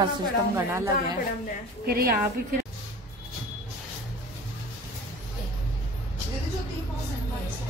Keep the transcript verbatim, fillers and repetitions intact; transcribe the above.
System घना अलग है। फिर यहाँ भी फिर।